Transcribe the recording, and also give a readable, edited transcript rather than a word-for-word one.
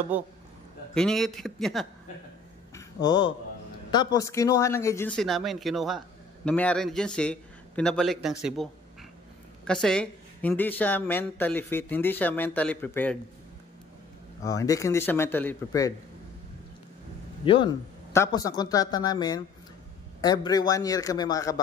Shabu. Hinihit-hit niya. Oo. Tapos kinuha ng agency namin, kinuha. Ng may-ari ng agency, pinabalik ng Cebu. Kasi hindi siya mentally fit, hindi siya mentally prepared. Oh, hindi siya mentally prepared. Yun. Tapos ang kontrata namin, every one year kami makakabakasyon.